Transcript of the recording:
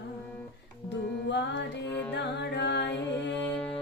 দুয়ারে দাঁড়ায়।